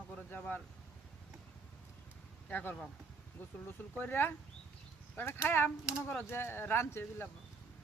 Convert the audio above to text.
করো যে আবার ইয়া করবাম, গোসল টোসল করিয়া একটা খাইয়াম, মনে করো যে রাঁধছে দিলাম।